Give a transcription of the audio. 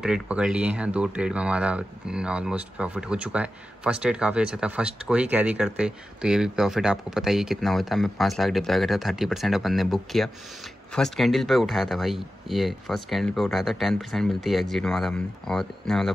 Trade पकड़ लिए हैं, दो ट्रेड में हमारा ऑलमोस्ट प्रॉफिट हो चुका है। फर्स्ट ट्रेड काफ़ी अच्छा था, फर्स्ट को ही कैरी करते तो ये भी प्रॉफिट आपको पता ही है कितना होता। मैं 5 लाख डिप्लॉय करता, 30% अपन ने बुक किया। फर्स्ट कैंडल पे उठाया था भाई, ये फर्स्ट कैंडल पे उठाया था, 10% मिलती है एग्जिट हमारा हमने, और मतलब।